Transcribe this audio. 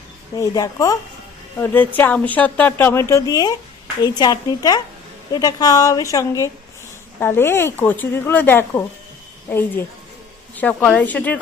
এই দেখো, ওটা হচ্ছে আমসত্ত্ব আর টমেটো দিয়ে এই চাটনিটা, এটা খাওয়া হবে সঙ্গে। তাহলে এই কচুরিগুলো দেখো, এই যে সব কড়াইশুটির।